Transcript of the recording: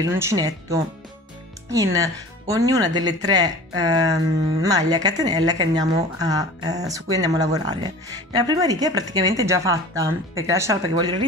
L'uncinetto in ognuna delle tre maglie a catenella che andiamo su cui andiamo a lavorare. La prima riga è praticamente già fatta, perché la sciarpa che voglio realizzare